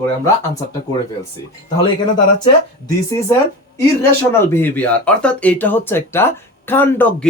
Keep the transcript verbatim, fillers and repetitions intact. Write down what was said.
করে আমরা আনসারটা করে ফেলছি। তাহলে এখানে দাঁড়াচ্ছে, this is an irrational behaviour, অর্থাৎ এটা হচ্ছে একটা কাণ্ড।